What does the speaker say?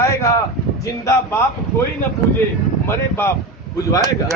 जिंदा बाप कोई न पूजे, मरे बाप बुझवाएगा।